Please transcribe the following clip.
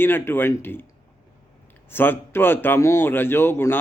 అయినటువంటి సత్వ తమో రజోగుణ.